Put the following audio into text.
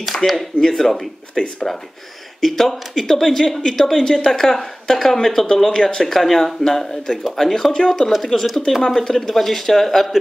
Nic nie zrobi w tej sprawie. I to będzie taka metodologia czekania na tego. A nie chodzi o to, dlatego że tutaj mamy tryb 20,